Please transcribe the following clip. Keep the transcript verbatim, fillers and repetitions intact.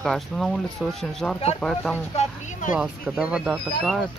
Что на улице очень жарко, поэтому класс, когда вода такая.